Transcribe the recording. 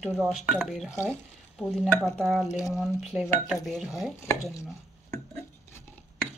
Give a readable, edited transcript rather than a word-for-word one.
একটু রসটা বের হয়, পুদিনা পাতা লেমন ফ্লেভারটা বের হয় এজন্য।